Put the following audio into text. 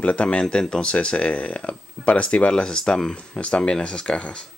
Completamente, entonces para estibarlas están bien esas cajas.